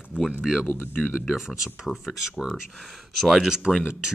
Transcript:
Wouldn't be able to do the difference of perfect squares. So I just bring the two.